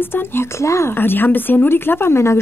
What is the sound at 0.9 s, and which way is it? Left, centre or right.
A woman's voice, left.